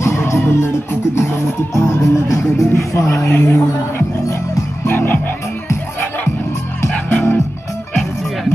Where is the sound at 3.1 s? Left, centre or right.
Left.